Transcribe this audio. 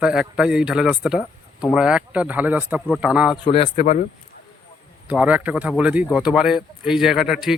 একটাই এই ঢালের রাস্তাটা, তোমরা একটা ঢালের রাস্তা পুরো টানা চলে আসতে পারবে। তো আরও একটা কথা বলে দিই, গতবারে এই জায়গাটা ঠিক।